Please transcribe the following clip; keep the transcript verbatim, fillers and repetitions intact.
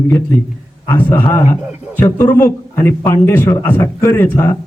घेतली. असा हा चतुर्मुख आणि पांडेश्वर असा करेचा.